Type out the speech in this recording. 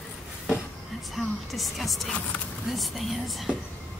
That's how disgusting this thing is.